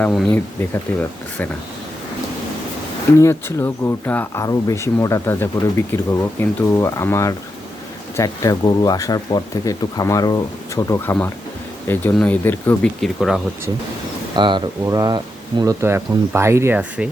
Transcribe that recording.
উনি দেখাতে পারতেছে না। নিয়ত ছিল গরুটা আরও বেশি মোটা তাজা করে বিক্রি করব, কিন্তু আমার চারটা গরু আসার পর থেকে একটু খামারও ছোট খামার, এই জন্য এদেরকেও বিক্রি করা হচ্ছে। আর ওরা মূলত এখন বাইরে আছে।